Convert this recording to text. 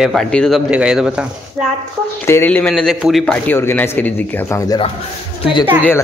Party तो कब देगा ये तो बता। रात को। तेरे लिए मैंने देख पूरी पार्टी ऑर्गेनाइज करी, दिखाता हूँ इधर आ। तुझे।